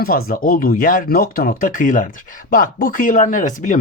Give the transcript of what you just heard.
Fazla olduğu yer nokta nokta kıyılardır. Bak bu kıyılar neresi biliyor musun?